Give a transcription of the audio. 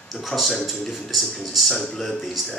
The crossover between different disciplines is so blurred these days.